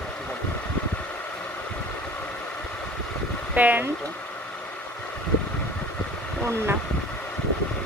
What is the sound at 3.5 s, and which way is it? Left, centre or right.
Speech, right.